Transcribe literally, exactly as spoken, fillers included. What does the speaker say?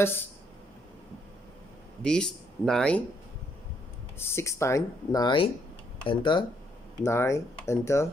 This nine, six times nine, enter, nine, enter.